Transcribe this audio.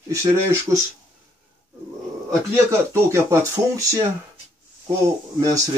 Išsireiškus, atlieka tokią pat funkciją, ko mes.